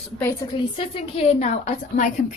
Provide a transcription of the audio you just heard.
Basically sitting here now at my computer.